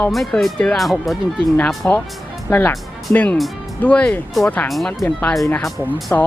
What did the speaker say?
เราไม่เคยเจอ R6 รถจริงๆนะครับ เพราะหลักๆ 1 ด้วยตัวถังมันเปลี่ยนไปนะครับผม